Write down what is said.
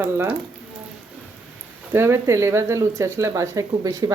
আল্লাহ। তো এবার তেলে ভাজা লুচি আসলে বাসায় খুব বেশি।